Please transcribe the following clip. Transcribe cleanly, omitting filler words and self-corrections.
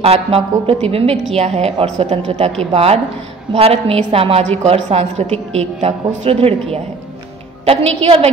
आत्मा को प्रतिबिंबित किया है और स्वतंत्रता के बाद भारत में सामाजिक और सांस्कृतिक एकता को सुदृढ़ किया है। तकनीकी और